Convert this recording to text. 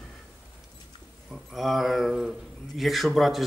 А якщо брати